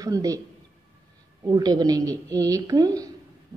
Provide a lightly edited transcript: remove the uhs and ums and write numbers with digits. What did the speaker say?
फंदे उल्टे बनेंगे, 1।